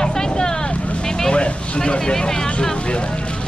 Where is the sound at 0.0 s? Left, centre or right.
Centre.